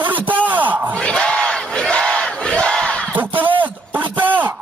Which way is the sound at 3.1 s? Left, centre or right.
Right.